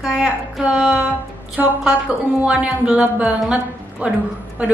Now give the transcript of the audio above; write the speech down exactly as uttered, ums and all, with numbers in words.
Kayak ke coklat keunguan yang gelap banget. Waduh, waduh.